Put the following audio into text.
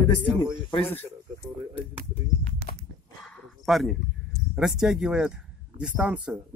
Достигнет, парни, растягивает дистанцию.